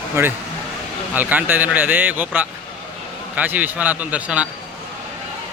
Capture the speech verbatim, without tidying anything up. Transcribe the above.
ನೋಡಿ, ಅಲ್ಲಿ ಕಾಣ್ತಾ ಇದೆ ನೋಡಿ, ಅದೇ ಗೋಪುರ, ಕಾಶಿ ವಿಶ್ವನಾಥನ ದರ್ಶನ.